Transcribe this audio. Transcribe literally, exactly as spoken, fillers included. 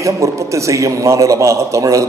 உற்பத்தி செய்யும் மாநிலமாக தமிழக.